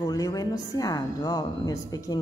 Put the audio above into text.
Vou ler o enunciado, ó, meus pequeninos.